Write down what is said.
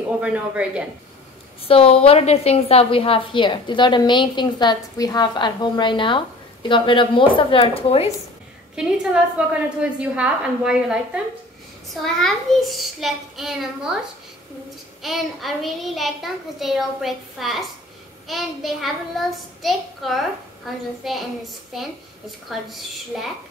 Over and over again. So what are the things that we have here? These are the main things that we have at home right now. We got rid of most of our toys. Can you tell us what kind of toys you have and why you like them? So I have these Schleich animals, and I really like them because they don't break fast. And they have a little sticker comes with it, and it's thin. It's called Schleich.